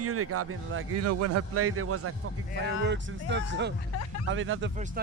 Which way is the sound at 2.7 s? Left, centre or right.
Right.